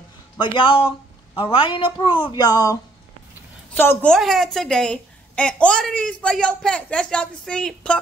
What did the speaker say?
But y'all, Orion approved, y'all. So go ahead today and order these for your pets. As y'all can see,